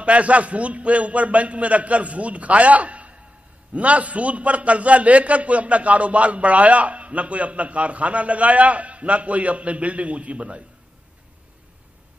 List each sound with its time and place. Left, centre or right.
0.0 s a man's voice: right